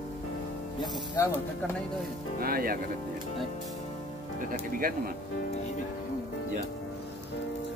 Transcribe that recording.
Ya, ya, kan naik tu. Ah, ya, kan. Terus sakit bigan mah. Ya.